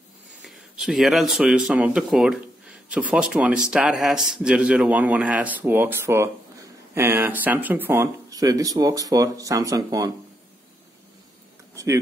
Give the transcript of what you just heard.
So here I'll show you some of the code. So first one is *#0011# works for Samsung phone. So this works for Samsung phone. So you